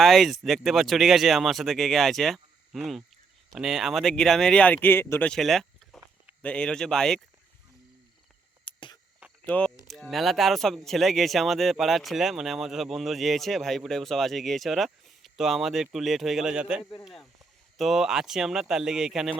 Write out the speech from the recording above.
Guys দেখতে পাচ্ছ, ঠিক আছে, আমার সাথে কে কে আছে। মানে আমাদের গ্রামেরই আর কি দুটো ছেলে। তো এর হচ্ছে বাইক। তো মেলাতে আরো সব ছেলে গিয়েছে, আমাদের পাড়ার ছেলে, মানে আমাদের সব বন্ধু গিয়েছে, ভাইপো টাইপো সব আছে, গিয়েছে ওরা। তো আমাদের একটু লেট হয়ে গেল যাতে, তো আছি আমরা তার লেগে এখানে।